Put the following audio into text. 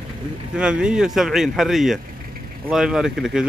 870 حرية. الله يبارك لك.